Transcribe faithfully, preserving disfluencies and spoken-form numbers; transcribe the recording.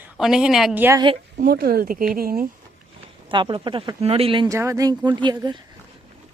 અને હેને આ ગયા હે મોટર હલતી કરી એની, તો આપણે ફટાફટ નળી લઈને જવા દઈ કુંડી આગળ.